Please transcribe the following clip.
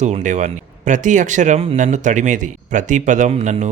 ఉండేవాణ్ణి. ప్రతి అక్షరం నన్ను తడిమేది, ప్రతి పదం నన్ను.